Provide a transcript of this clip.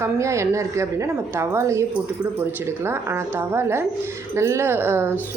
கம்மியாக எண்ணெய் இருக்குது அப்படின்னா நம்ம தவாலையே போட்டு கூட பொரிச்செடுக்கலாம். ஆனால் தவாவில் நல்ல.